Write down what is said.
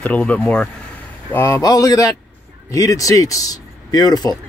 A little bit more. Oh, look at that. Heated seats. Beautiful.